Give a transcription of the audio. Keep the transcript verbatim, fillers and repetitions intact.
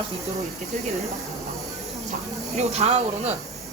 수 있도록 이렇게 설계를 해봤습니다. 자, 그리고 다음으로는.